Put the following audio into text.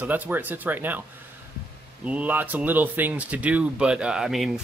So that's where it sits right now. Lots of little things to do, but I mean,